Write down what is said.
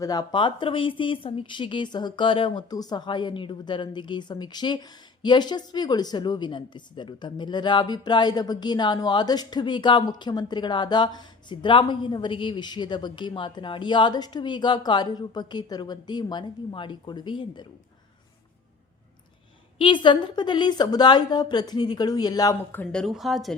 ಪಾತ್ರವಹಿಸಿ ಸಮೀಕ್ಷೆಗೆ ಸಹಕಾರ ಮತ್ತು ಸಹಾಯ ನೀಡುವುದರೊಂದಿಗೆ ಸಮೀಕ್ಷೆ ಯಶಸ್ವಿಗೊಳಿಸಲು ವಿನಂತಿಸಿದರು. ತಮ್ಮೆಲ್ಲರ ಅಭಿಪ್ರಾಯದ ಬಗ್ಗೆ ನಾನು ಆದಷ್ಟು ಬೇಗ ಮುಖ್ಯಮಂತ್ರಿಗಳಾದ ಸಿದ್ದರಾಮಯ್ಯನವರಿಗೆ ವಿಷಯದ ಬಗ್ಗೆ ಮಾತನಾಡಿ ಆದಷ್ಟು ಬೇಗ ಕಾರ್ಯರೂಪಕ್ಕೆ ತರುವಂತೆ ಮನವಿ ಮಾಡಿಕೊಡುವೆ ಎಂದರು. ಈ ಸಂದರ್ಭದಲ್ಲಿ ಸಮುದಾಯದ ಪ್ರತಿನಿಧಿಗಳು, ಎಲ್ಲಾ ಮುಖಂಡರು ಹಾಜರಿದ್ದರು.